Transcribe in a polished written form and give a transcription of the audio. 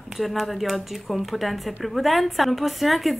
Giornata di oggi con potenza e prepotenza. Non posso neanche